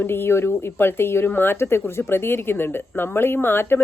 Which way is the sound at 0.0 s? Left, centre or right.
Left.